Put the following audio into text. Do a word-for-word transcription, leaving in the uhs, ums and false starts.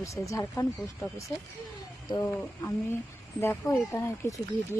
অফিসে, ঝাড়খণ্ড পোস্ট অফিসে। তো আমি দেখো এখানে কিছু ভিডিও।